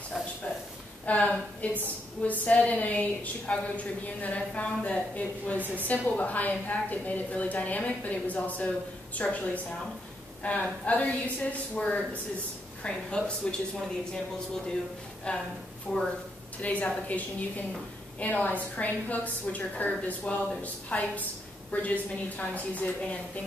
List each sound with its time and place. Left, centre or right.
1.0 s a woman's voice: left
15.9 s speech: centre
16.6 s a woman's voice: left